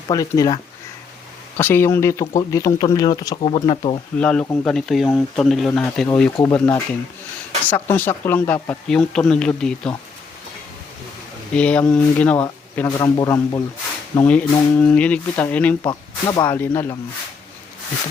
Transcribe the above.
Palit nila. Kasi yung ditong tornilyo na to sa cover na to, lalo kung ganito yung tornilyo natin o yung cover natin, saktong-sakto lang dapat yung tornilyo dito. Eh, ang ginawa, pinagrambol-rambol. Nung hinigpitan, in-impact, nabali na lang. Ito.